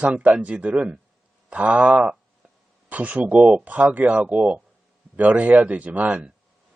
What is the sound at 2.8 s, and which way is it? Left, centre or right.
Speech, right.